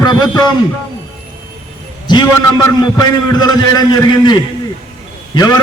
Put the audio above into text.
ప్రభుత్వం GO number 30ని విడుదల చేయడం జరిగింది. ఎవరు?